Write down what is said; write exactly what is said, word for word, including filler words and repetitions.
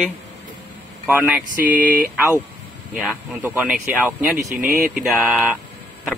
Koneksi A U X ya. Untuk koneksi A U X-nya di sini tidak